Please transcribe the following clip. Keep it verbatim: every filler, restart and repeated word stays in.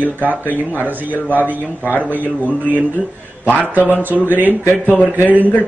காக்கையும் அரசியல்வாதியும் பார்வையில் ஒன்று என்று பார்த்தவன் சொல்கிறேன், கேட்பவர் கேளுங்கள்.